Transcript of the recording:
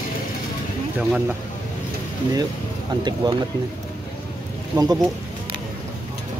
Janganlah. Ini antik banget nih. Monggo, Bu.